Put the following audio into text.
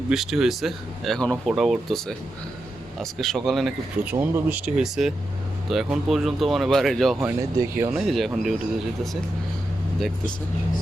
বৃষ্টি হয়েছে, এখনো ফোঁটা পড়তেছে। আজকে সকালে নাকি প্রচণ্ড বৃষ্টি হয়েছে, তো এখন পর্যন্ত মানে বাইরে যাওয়া হয়নি, দেখিও নাই। যে এখন ডিউটিতে যেতেছে, দেখতেছে।